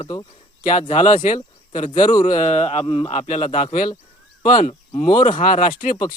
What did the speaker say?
Catch झालं असेल तर जरूर आपल्याला दाखवेल. पण मोर हा राष्ट्रीय पक्षी.